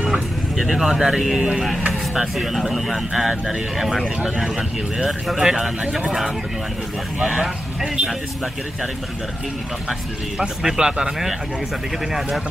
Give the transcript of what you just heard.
Jadi kalau dari stasiun Bendungan, dari MRT Bendungan Hilir, itu jalan aja ke jalan Bendungan Hilirnya. Nanti sebelah kiri cari Burger King, itu pas di depan. Pas Di pelatarannya ya. Agak geser dikit ini ada.